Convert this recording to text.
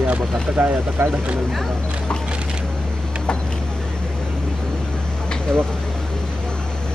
या बघ, आता काय दाखवलं मी तुला? हे बघ.